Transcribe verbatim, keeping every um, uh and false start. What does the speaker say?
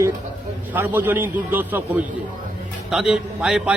সার্বজনীন দুর্গোৎসব কমিটিতে তাদের পায়ে পায়ে।